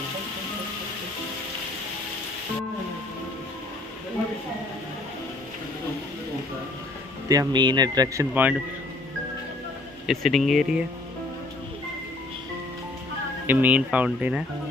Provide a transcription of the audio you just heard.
Their main attraction point is sitting area. ये main fountain है।